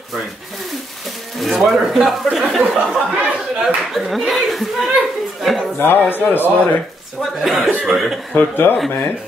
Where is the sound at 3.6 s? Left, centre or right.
Centre.